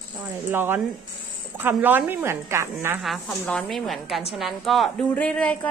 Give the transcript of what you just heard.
อะไรร้อน ความร้อนไม่เหมือนกันนะคะ ความร้อนไม่เหมือนกัน ฉะนั้นก็ดูเรื่อยๆก็